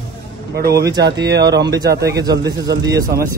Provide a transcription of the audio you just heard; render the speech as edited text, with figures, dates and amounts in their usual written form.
But वो भी चाहती है और हम भी चाहते हैं कि जल्दी से जल्दी ये समस्या।